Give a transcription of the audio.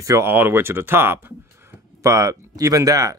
Fill all the way to the top. But even that,